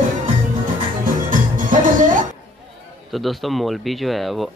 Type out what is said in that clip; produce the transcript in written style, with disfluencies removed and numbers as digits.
तो दोस्तों मौलवी जो है वो।